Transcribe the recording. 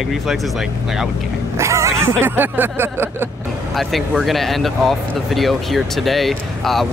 Reflexes, like I would gag. I think we're gonna end off the video here today.